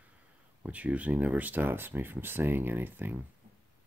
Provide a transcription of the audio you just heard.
which usually never stops me from saying anything.